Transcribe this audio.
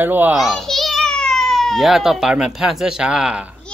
Luôn. Yeah, tao Spider-Man pants sao?